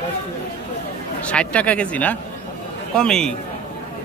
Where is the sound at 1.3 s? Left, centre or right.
Centre.